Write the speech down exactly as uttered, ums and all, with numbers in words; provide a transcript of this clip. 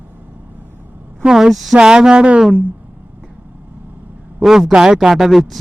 অসাধারণ। ও, গায়ে কাটা দিচ্ছে।